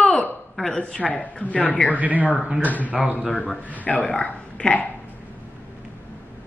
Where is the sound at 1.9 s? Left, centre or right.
Right.